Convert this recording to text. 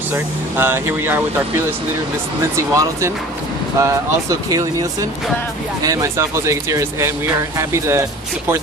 Sir. Here we are with our fearless leader, Miss Lindsay Wattleton, also Kaylee Nielsen, and myself, Jose Gutierrez, and we are happy to support